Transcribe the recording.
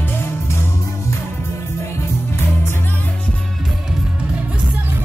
Tonight, we're celebrating.